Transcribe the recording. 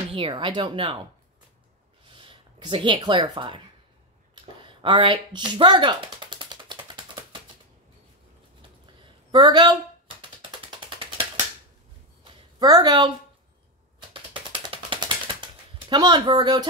Here. I don't know. Because I can't clarify. All right. Virgo. Virgo. Virgo. Come on, Virgo.